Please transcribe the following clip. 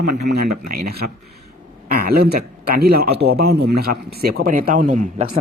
มันทำงานแบบไหนนะครับ เริ่มจากการที่เราเอาตัวเบ้านมนะครับ เสียบเข้าไปในเต้านมลักษ